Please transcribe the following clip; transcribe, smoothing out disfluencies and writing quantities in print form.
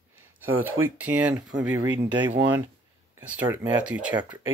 So it's week 10. We'll be reading day 1. Gonna start at Matthew chapter